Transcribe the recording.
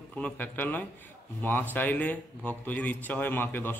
কোনো ফ্যাক্টর নয়। মা চাইলে, ভক্ত যদি ইচ্ছা হয় মাকে দর্শন।